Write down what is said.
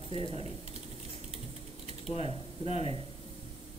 액세서리. 좋아요. 그 다음에.